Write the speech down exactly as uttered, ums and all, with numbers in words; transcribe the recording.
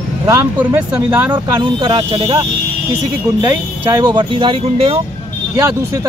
रामपुर में संविधान और कानून का राज चलेगा। किसी की गुंडाई, चाहे वो वर्दीधारी गुंडे हो या दूसरे।